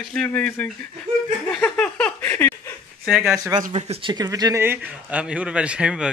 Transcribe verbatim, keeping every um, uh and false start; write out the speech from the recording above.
Actually amazing. So yeah guys, so about to break his chicken virginity. Um, he ordered a vegetarian burger.